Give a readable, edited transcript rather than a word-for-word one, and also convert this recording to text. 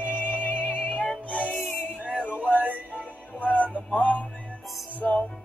And me. Sail away where the morning sun.